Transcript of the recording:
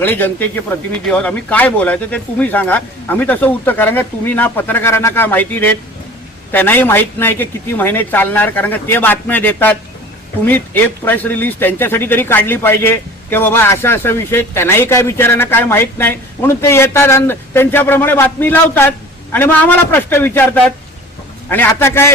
सगळे जनतेचे प्रतिनिधी आहोत आम्ही. काय बोलायचं ते तुम्ही सांगा, आम्ही तसं उत्तर, कारण का तुम्ही ना पत्रकारांना काय माहिती देत, त्यांनाही माहीत नाही की किती महिने चालणार, कारण का ते बातम्या देतात. तुम्ही एक प्रेस रिलीज त्यांच्यासाठी तरी काढली पाहिजे की बाबा असा असा विषय, त्यांनाही काय बिचाऱ्यांना काय माहीत नाही, म्हणून ते येतात आणि त्यांच्याप्रमाणे बातमी लावतात आणि मग आम्हाला प्रश्न विचारतात. आणि आता काय?